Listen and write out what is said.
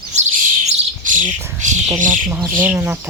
Від інтернет-магазину Наташа.